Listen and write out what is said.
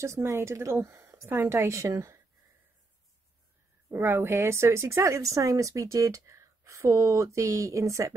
Just made a little foundation row here, so it's exactly the same as we did for the inset.